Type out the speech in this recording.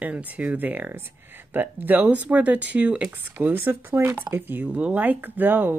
into theirs. But those were the two exclusive plates. If you like those,